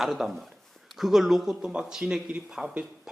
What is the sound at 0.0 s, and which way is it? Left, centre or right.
A man's voice, centre.